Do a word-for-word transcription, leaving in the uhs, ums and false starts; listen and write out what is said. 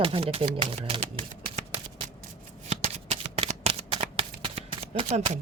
สัมพันธ์จะเป็นอย่างไรอีก แล้วความสัม